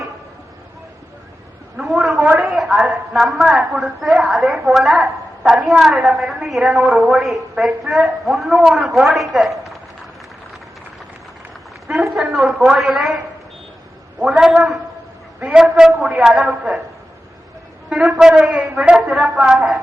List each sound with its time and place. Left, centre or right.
1.7 s a sound: centre
2.6 s a woman's voice: centre
6.7 s a woman's voice: centre
7.0 s a woman's voice: centre
11.9 s a woman's voice: centre
14.2 s a woman's voice: centre
17.8 s a sound: centre
18.2 s a woman's voice: centre